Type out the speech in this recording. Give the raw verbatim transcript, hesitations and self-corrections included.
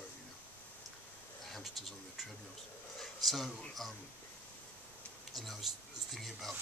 You know, the hamsters on their treadmills. So, um, and I was thinking about.